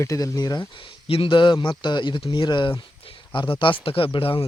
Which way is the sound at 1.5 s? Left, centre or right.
Left.